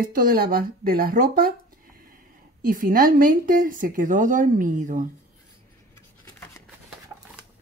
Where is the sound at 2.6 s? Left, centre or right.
Right.